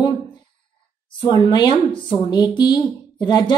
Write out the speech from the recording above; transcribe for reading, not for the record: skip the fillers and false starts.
स्वर्णमयम सोने की, रजत।